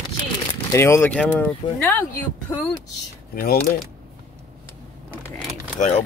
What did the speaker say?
Can you hold the camera real quick? No, you pooch. Can you hold it? Okay. Like,